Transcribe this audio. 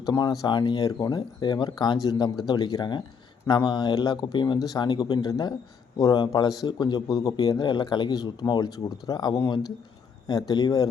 சுத்தமான சாணியாக இருக்கணும். அதே மாதிரி காஞ்சி இருந்தால் மட்டும்தான் வலிக்கிறாங்க. நம்ம எல்லா குப்பையும் வந்து சாணி குப்பைன்னு இருந்தால் ஒரு பழசு கொஞ்சம் புது குப்பையாக இருந்தால் எல்லாம் கலக்கி சுத்தமாக வழித்து கொடுத்துரும். அவங்க வந்து தெளிவாக.